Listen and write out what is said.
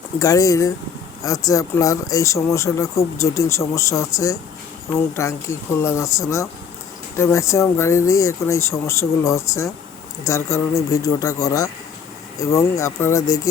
গাড়ির আছে আপনার এই সমস্যাটা খুব জটিল সমস্যা আছে এবং টাঙ্কি খোলা যাচ্ছে না। এটা ম্যাক্সিমাম গাড়িরই এখন এই সমস্যাগুলো হচ্ছে, যার কারণে ভিডিওটা করা এবং আপনারা দেখে।